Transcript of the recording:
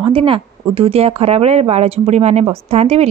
କହନ୍ତି ନା, ଉଦୁଉଦିଆ ଖରାବେଳେ ବାଳ ଝୁମ୍ପୁଡ଼ି ମାନେ ବସିଥାନ୍ତି ବୋଲି।